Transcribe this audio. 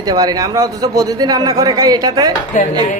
দিতে পারি না আমরা, অথচ প্রতিদিন রান্না করে খাই এটাতে।